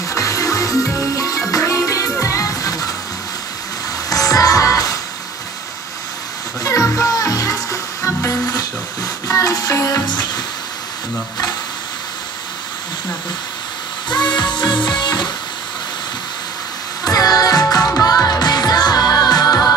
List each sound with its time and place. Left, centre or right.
0.1 s music: left
4.1 s music: left
6.6 s music: left
10.0 s music: left
14.1 s music: left
17.0 s music: left